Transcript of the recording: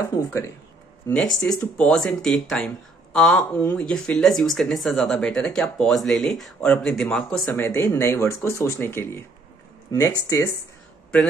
Move करें। Next is to pause and take time. आ ऊ ये फिलर्स यूज करने से ज़्यादा बेटर है कि आप पॉज ले लें और अपने दिमाग को समय दें नए वर्ड्स को सोचने के लिए। Next is